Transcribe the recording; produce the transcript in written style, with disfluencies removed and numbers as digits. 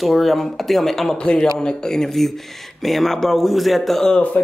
Story. I think I'm gonna put it on the interview. Man, my bro, we was at the